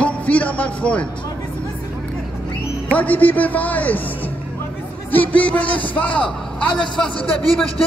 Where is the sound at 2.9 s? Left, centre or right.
Left.